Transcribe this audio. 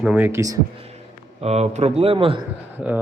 Якісь проблеми.